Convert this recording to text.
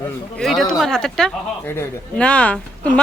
এইটা তোমার হাতেরটা? না।